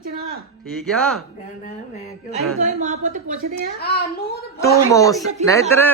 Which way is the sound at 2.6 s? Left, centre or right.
Right.